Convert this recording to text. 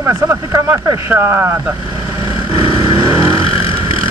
Começando a ficar mais fechada.